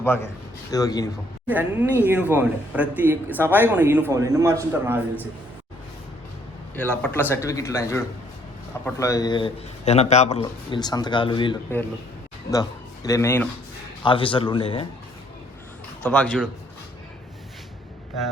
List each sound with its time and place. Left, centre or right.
0.7 s a man's voice: centre
1.5 s a man's voice: centre
6.8 s a man's voice: centre
16.0 s speech: centre